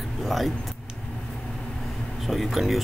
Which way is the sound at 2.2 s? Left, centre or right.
Centre.